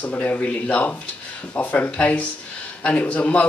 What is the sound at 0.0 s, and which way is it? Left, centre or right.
A man's voice, centre.